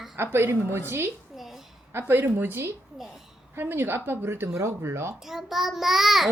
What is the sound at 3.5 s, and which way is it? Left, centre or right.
Speech, right.